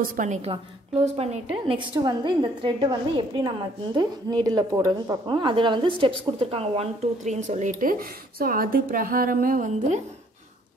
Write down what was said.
Close பண்ணிக்கலாம். Close பண்ணிவிட்டு next வந்து இந்த த்ரெட்டு வந்து எப்படி நம்ம வந்து நீடில் போடுறதுன்னு பார்ப்போம். அதில் வந்து ஸ்டெப்ஸ் கொடுத்துருக்காங்க 1 2 3ன்னு சொல்லிட்டு. ஸோ அது பிரகாரமே வந்து.